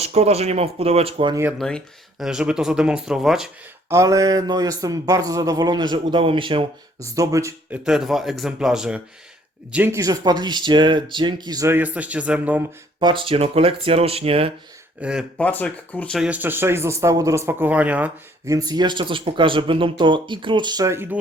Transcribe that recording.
Szkoda, że nie mam w pudełeczku ani jednej, żeby to zademonstrować, ale no jestem bardzo zadowolony, że udało mi się zdobyć te dwa egzemplarze. Dzięki, że wpadliście, dzięki, że jesteście ze mną. Patrzcie, no kolekcja rośnie. Paczek, kurczę, jeszcze 6 zostało do rozpakowania, więc jeszcze coś pokażę. Będą to i krótsze, i dłuższe.